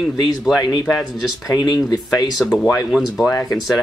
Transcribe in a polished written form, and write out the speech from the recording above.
These black knee pads and just painting the face of the white ones black instead of